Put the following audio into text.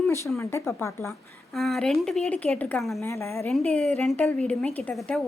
மெஷர்மெண்ட்டை இப்போ பார்க்கலாம். ரெண்டு வீடு கேட்டிருக்காங்க மேலே. ரெண்டு ரெண்டல் வீடுமே கிட்டத்தட்ட.